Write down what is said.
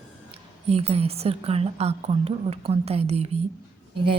ಈಗ ಹೆಸರು ಕಾಳು ಹಾಕ್ಕೊಂಡು ಹುರ್ಕೊತಾ ಇದ್ದೀವಿ. ಈಗ.